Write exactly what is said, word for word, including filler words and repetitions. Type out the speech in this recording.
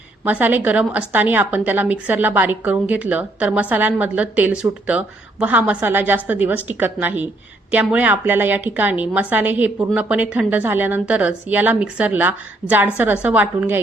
मसाले गरम असताना आपण त्याला मिक्सरला बारीक करून घेतलं तर मसाल्यांमधलं तेल सुटतं व हा मसाला जास्त दिवस टिकत नाही. त्यामुळे आपल्याला या ठिकाणी मसाले हे पूर्णपणे थंड झाल्यानंतरच याला मिक्सरला जाडसर असं वाटून घ्यायचं.